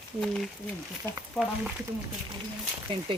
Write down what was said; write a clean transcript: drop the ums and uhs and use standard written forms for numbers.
ഒരു മിനിറ്റ് ട്ടോ. കൊട പിടിച്ചിട്ട് മുറ്റത്ത് കൂടി ഇങ്ങനെ. മിനിറ്റ്.